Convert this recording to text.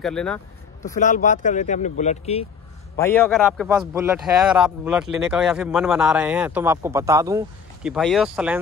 कर लेना। तो फिलहाल बात कर लेते हैं अपने बुलेट की। भैया अगर आपके पास बुलेट है, अगर आप बुलेट लेने का या फिर मन बना रहे हैं तो मैं आपको बता दूं कि भैया।